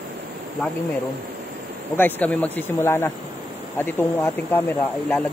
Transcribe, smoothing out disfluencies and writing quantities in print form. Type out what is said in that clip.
Laging meron. O guys, kami magsisimula na. At itong ating camera ay ilalagay.